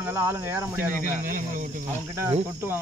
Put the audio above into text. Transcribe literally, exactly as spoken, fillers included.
ஆளுங்க ஏற முடியாதவங்க அவங்க கிட்ட தொட்டு வாங்க.